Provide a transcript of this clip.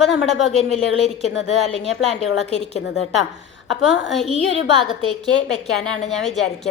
അപ്പോൾ നമ്മുടെ ബൊഗൈൻവില്ലകൾ ഇരിക്കുന്നത് അല്ലെങ്കിൽ പ്ലാന്റുകളൊക്കെ ഇരിക്കുന്നത് കേട്ടോ. അപ്പോൾ ഈ ഒരു ഭാഗത്തേക്ക് വെക്കാനാണ് ഞാൻ വിചാരിക്കുന്നത്.